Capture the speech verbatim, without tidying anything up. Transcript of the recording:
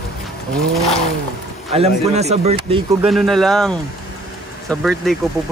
Oh. Alam ko na sa birthday ko, gano'n na lang. Sa birthday ko, pupunta.